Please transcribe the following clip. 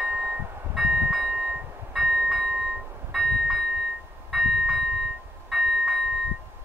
(no speech)